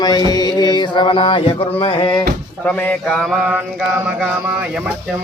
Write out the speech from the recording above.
శ్రవణాయ కుర్మహే త్వమే come on కామకామాయ మహ్యం.